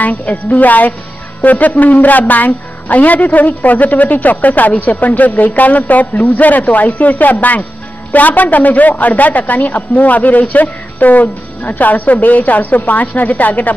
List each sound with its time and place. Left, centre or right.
0.0 s a woman's voice: left